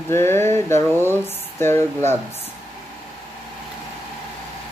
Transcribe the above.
Under the rolls sterile gloves.